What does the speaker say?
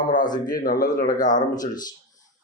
ராசிக்கு நல்லது நடக்க ஆரம்பிச்சிடுச்சு.